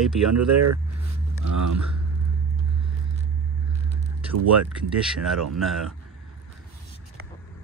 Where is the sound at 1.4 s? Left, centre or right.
Right.